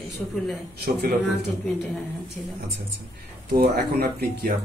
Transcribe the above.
শফিউল্লাহ। শফিউল্লাহ প্রধান। ট্রিটমেন্টে হ্যাঁ ছিলাম। আচ্ছা আচ্ছা, তো এখন আপনি কি?